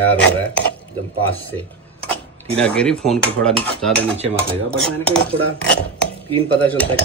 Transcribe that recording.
तैयार हो रहा है एकदम पास से। टीना कह रही फोन को थोड़ा ज़्यादा नीचे मत ले जाओ, बट मैंने कहा थोड़ा क्लीन पता चलता है।